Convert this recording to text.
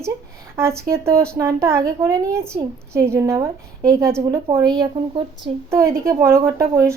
যে আজকে তো স্নানটা আগে করে নিয়েছি, সেই জন্য আবার এই কাজগুলো পরেই এখন করছি। তো এদিকে বড় ঘরটা পরিষ্কার।